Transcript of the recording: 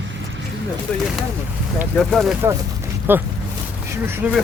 Şimdi bu da yakar mı? Yakar yakar. Şimdi şunu bir.